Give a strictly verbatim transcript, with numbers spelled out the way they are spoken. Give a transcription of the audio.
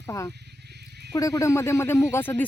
पहा, कुठे कुठे मध्ये मध्ये मुगाचा दिसतो.